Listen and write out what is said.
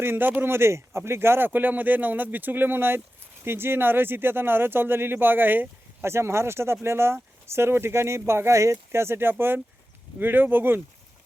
इंदापूरमध्ये आपली गार अकोल्यामध्ये नवनाथ बिचुकले म्हणून आहेत, त्यांची नारळ शेती आता नारळ चालू झालेली बाग आहे. अशा महाराष्ट्रात आपल्याला सर्व ठिकाणी बागा आहेत. त्यासाठी आपण व्हिडिओ बघून.